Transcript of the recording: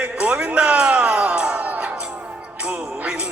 Govinda Govinda.